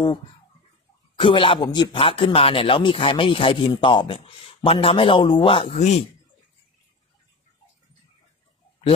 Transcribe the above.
คือเวลาผมหยิบพระขึ้นมาเนี่ยแล้วมีใครไม่มีใครพิมพ์ตอบเนี่ยมันทำให้เรารู้ว่าเฮ้ย